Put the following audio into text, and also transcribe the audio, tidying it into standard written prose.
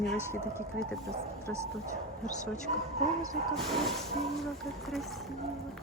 Девочки, такі квіти ростуть в горшочках. Боже, как красиво, как красиво.